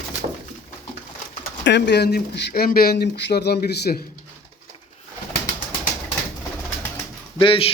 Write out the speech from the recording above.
En beğendiğim kuş, en beğendiğim kuşlardan birisi. 5.